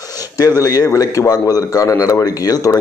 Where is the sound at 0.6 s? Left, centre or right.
Left.